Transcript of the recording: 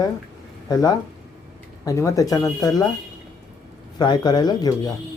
ह्याला आणि मग त्याच्यानंतरला फ्राय करायला घेऊया.